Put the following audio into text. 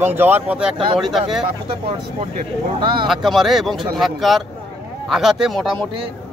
এবং যাওয়ার পথে একটা লরি তাকে ধাক্কা মারে এবং সে ধাক্কার আঘাতে মোটামুটি।